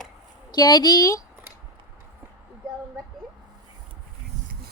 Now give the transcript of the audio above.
Carry.